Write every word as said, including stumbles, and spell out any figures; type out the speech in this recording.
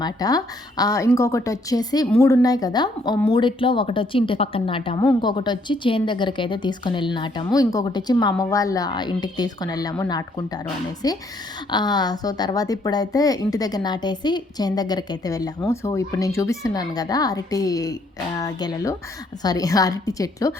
అనమాట. ఇంకొకటి వచ్చేసి మూడు ఉన్నాయి కదా, మూడిట్లో ఒకటి వచ్చి ఇంటి పక్కన నాటాము, ఇంకొకటి వచ్చి చేను దగ్గరికి అయితే తీసుకొని వెళ్ళి నాటాము, ఇంకొకటి వచ్చి మా అమ్మ వాళ్ళ ఇంటికి తీసుకొని వెళ్ళాము నాటుకుంటారు అనేసి. సో తర్వాత ఇప్పుడైతే ఇంటి దగ్గర నాటేసి చేను దగ్గరికి అయితే వెళ్ళాము. సో ఇప్పుడు నేను చూపిస్తున్నాను కదా అరటి గెలలు, సారీ అరటి చెట్లు.